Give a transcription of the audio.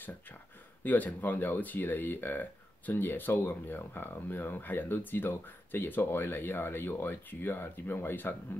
etc。呢個情況就好似你信耶穌咁樣嚇，咁樣係人都知道，即係耶穌愛你啊，你要愛主啊，點樣委身。咁。